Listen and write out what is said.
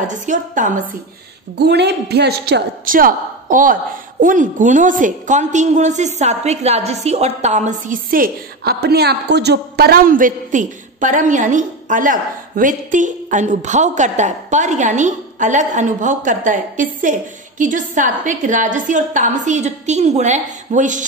राजसी और तामसी। गुणेभ्यश्च च, और उन गुणों से, कौन तीन गुणों से? सात्विक, राजसी और तामसी से अपने आप को जो परम वेत्ति, परम यानी अलग, वेत्ति अनुभव करता है, पर यानी अलग अनुभव करता है। किससे? कि जो सात्विक, राजसी और तामसी ये जो तीन गुण है वो इस